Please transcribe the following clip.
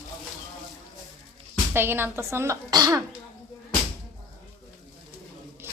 తగినంత సున్నం.